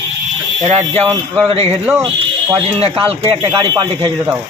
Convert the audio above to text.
এরা যেমন করে রেখে দিল কদিন না, কালকে একটা গাড়ি পাল্টে খেয়েছিল তাও।